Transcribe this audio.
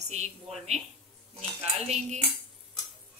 इसे एक बाउल में निकाल लेंगे।